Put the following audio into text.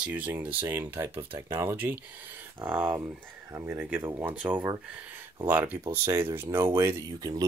Using the same type of technology. I'm going to give it once over. A lot of people say there's no way that you can